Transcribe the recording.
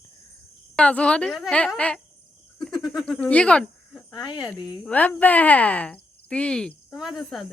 ये कौन? आई अरे। बाबा হ্যাঁ তুই। তোমাদের সাথে।